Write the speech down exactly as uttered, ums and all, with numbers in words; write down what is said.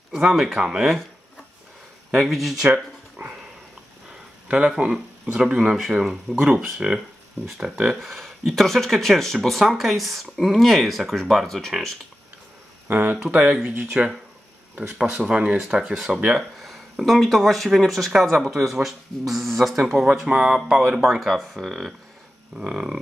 Zamykamy. Jak widzicie, telefon zrobił nam się grubszy, niestety. I troszeczkę cięższy, bo sam case nie jest jakoś bardzo ciężki. E, tutaj, jak widzicie, też pasowanie jest takie sobie. No mi to właściwie nie przeszkadza, bo to jest właśnie zastępować ma powerbanka w,